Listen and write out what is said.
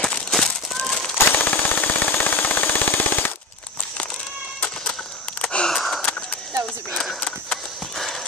That was amazing.